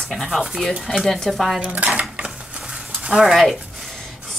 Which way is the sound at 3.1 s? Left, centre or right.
Centre.